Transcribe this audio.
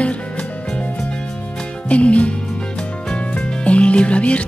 En mí, un libro abierto.